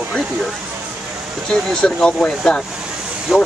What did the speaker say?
Creepier. The two of you sitting all the way in back, your